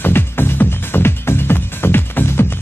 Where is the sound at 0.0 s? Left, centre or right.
Left.